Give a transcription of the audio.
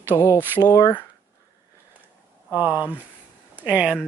The whole floor, and